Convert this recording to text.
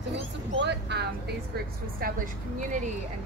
So we'll support these groups to establish community and